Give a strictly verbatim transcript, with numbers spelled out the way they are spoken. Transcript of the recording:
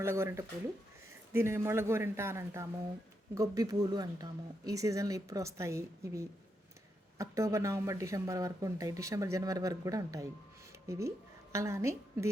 ముళ్ళగోరింట పూలు. దీనిని ముళ్ళగోరింట అని అంటాము, గొబ్బి పూలు అంటాము. ఈ సీజన్లో ఎప్పుడు వస్తాయి ఇవి? October, November, December వరకు ఉంటాయి. డిసెంబర్, జనవరి వరకు కూడా ఉంటాయి ఇవి. అలానే.